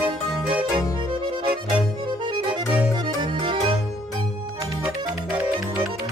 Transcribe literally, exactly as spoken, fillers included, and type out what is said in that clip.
(no speech)